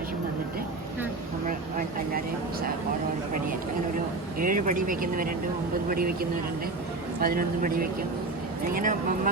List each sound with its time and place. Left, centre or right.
4.4 s speech: right